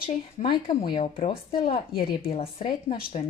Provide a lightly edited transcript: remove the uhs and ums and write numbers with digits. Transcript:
Majka mu je oprostila jer je bila sretna što je.